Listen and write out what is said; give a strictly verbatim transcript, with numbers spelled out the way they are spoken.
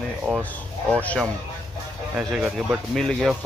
Awesome ऐसे करके, but मिल गया।